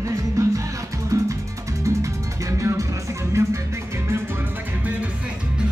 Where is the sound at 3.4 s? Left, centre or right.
Right.